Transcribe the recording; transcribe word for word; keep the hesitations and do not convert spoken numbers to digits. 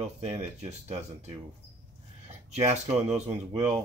Thin, it just doesn't do. Jasco and those ones will.